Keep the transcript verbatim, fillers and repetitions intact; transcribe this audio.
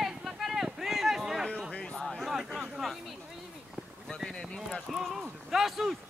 Vă vine mingea și nu știți ce să Da sus!